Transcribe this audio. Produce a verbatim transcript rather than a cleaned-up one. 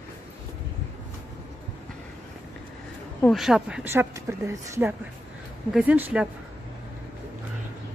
О, шапы, шапки продаются, шляпы. Магазин шляп.